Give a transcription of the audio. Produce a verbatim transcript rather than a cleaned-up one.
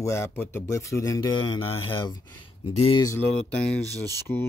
Where I put the brake fluid in there, and I have these little things, the screws.